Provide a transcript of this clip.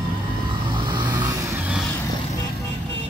(no speech)